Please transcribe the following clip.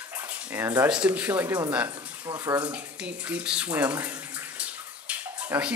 And I just didn't feel like doing that. Going for a deep, deep swim. Now